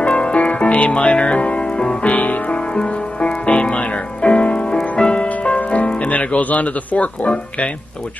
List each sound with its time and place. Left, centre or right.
0.0 s music: left
2.1 s music: left
5.3 s music: left
7.2 s speech: left